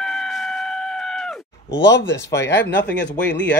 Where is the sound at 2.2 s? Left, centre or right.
Centre.